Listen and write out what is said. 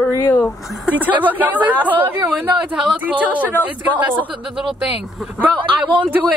Real. Detail Bro, can you please pull up your window? It's hella cold. It's gonna mess up the little thing. Bro, I won't do it.